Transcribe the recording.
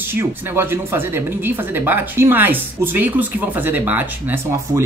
Esse negócio de não fazer debate, ninguém fazer debate. E mais, os veículos que vão fazer debate, né, são a Folha.